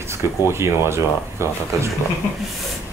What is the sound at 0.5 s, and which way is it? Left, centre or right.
Speech, right.